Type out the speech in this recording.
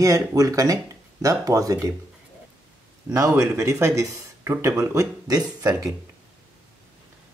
Here we will connect the positive. Now we will verify this truth table with this circuit.